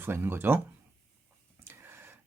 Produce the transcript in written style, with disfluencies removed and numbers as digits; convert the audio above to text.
수가 있는 거죠.